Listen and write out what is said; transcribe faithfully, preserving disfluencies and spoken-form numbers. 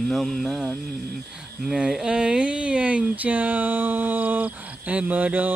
Nồng nàn ngày ấy anh trao, em ở đâu?